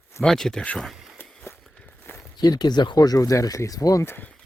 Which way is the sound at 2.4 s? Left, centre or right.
Left.